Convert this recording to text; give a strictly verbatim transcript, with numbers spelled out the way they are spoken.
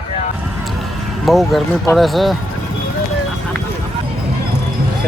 બહુ ગરમી પડે છે.